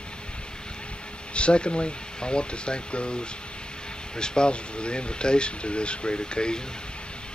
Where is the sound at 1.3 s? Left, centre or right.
Left.